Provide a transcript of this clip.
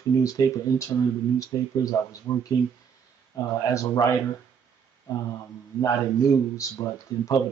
Newspaper, interned with newspapers. I was working as a writer, not in news, but in public.